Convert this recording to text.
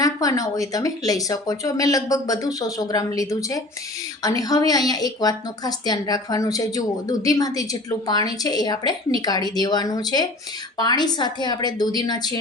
નાખવાના હોય તમે લઈ શકો છો. મેં લગભગ બધું 100-100 ગ્રામ લીધું છે. અને હવે અહીંયા એક વાતનું ખાસ ધ્યાન રાખવાનું છે. જુઓ, દૂધીમાંથી જેટલું પાણી છે એ આપણે નીકાળી દેવાનું છે. પાણી સાથે આપણે દૂધીના છીણ.